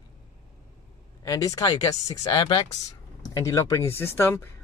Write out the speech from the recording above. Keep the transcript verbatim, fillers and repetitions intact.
And this car, you get six airbags, anti-lock braking system.